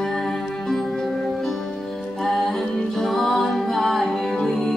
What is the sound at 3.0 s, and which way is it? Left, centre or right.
Music, centre.